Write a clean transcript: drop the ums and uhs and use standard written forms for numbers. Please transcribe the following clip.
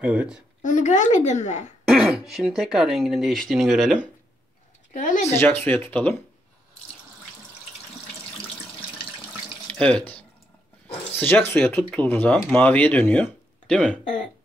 Evet. Onu görmedin mi? Şimdi tekrar renginin değiştiğini görelim. Görmedim. Sıcak suya tutalım. Evet. Sıcak suya tuttuğumuz zaman maviye dönüyor. Değil mi? Evet.